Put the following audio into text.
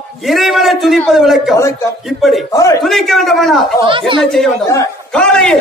இறைவனை துதிப்பது வழக்கம். இப்படி துதிக்க வேண்டுமானால் என்ன செய்ய வேண்டும்? காலையில்.